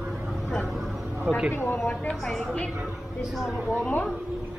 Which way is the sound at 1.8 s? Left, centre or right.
Centre.